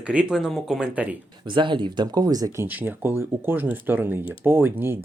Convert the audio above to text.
Закріпленому коментарі. Взагалі, в дамкових закінченнях, коли у кожної сторони є по одній.